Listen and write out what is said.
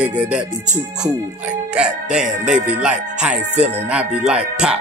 Nigga that be too cool, like goddamn, they be like, how you feeling? I be like, pop.